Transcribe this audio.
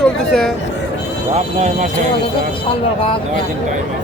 চলতেছে? লাভ 9 মাস হয়ে গেছে, 9 দিন টাইম।